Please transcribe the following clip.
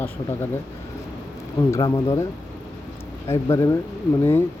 500 টাকা দেয় গ্রামা দরে। একবারে মানে।